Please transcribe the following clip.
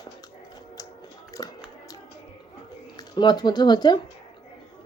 মচমচে হয়েছে।